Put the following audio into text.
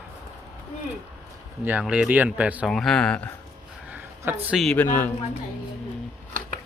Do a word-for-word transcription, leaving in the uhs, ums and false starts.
อืม อย่างเรเดียนแปดสองห้า คัดซีเป็น วันไหน